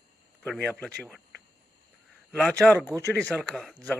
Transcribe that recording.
पण मी आपला चिवट लाचार गोचडीसारखा जग.